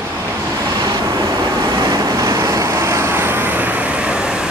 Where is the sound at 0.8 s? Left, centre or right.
Right.